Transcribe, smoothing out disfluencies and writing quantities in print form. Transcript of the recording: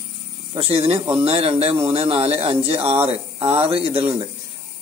പക്ഷെ ഇതിന് 1 2 3 4 5 6 ഇതളുണ്ട്.